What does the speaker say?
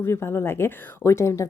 খুবই ভালো লাগে। ওই টাইমটা।